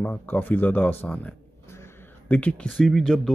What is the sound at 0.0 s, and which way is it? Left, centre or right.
Speech, centre.